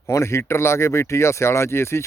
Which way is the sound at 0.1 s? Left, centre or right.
Left.